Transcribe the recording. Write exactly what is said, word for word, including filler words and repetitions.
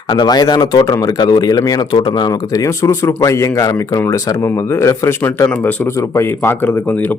அந்த வயதான தோற்றம் இருக்காது, ஒரு இளமையான தோற்றம் தான் நமக்கு தெரியும். சுறுசுறுப்பாக இயங்க ஆரம்பிக்கும். நம்மளுடைய சருமம் வந்து ரெஃப்ரெஷ்மெண்ட்டாக நம்ம சுறுசுறுப்பாக பார்க்கறதுக்கு வந்து இருக்கும்.